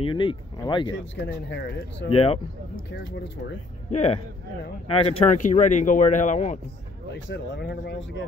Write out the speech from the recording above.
Unique. I like it. Kid's gonna inherit it, so Yep. Who cares what it's worth? Yeah. You know. I can turnkey ready and go where the hell I want. Like I said, 1,100 miles to get.